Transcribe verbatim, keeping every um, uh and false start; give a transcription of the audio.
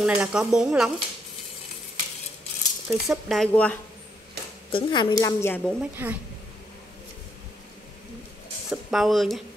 Này là có bốn lóng. Cây súp Daiwa cứng hai mươi lăm, dài bốn mét hai. Súp power nhé.